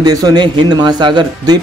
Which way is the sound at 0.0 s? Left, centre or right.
Centre.